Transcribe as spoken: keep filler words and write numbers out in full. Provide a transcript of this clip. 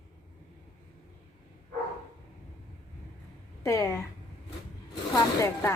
แต่ ความแตกต่าง